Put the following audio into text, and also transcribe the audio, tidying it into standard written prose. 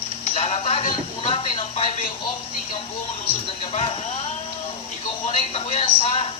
Lalatagan po natin ng fiber optic ang buong lungsod ng Gapan. Ikokonekta ko yan sa